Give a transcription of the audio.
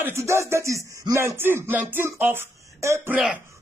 Today's date is 19 of April.